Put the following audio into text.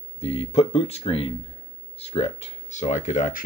The put boot screen script. So I could actually